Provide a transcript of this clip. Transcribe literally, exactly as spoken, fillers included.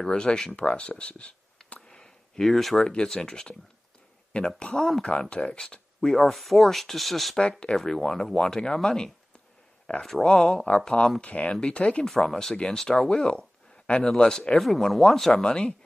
Categorization processes. Here's where it gets interesting. In a P O M context, we are forced to suspect everyone of wanting our money. After all, our P O M can be taken from us against our will, and unless everyone wants our money,